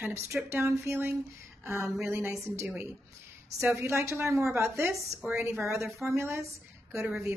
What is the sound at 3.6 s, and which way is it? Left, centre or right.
A woman's voice, right.